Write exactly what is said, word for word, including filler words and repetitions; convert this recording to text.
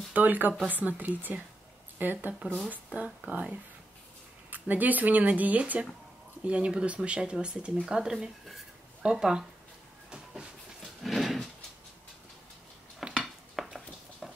Только посмотрите. Это просто кайф. Надеюсь, вы не на диете. Я не буду смущать вас этими кадрами. Опа!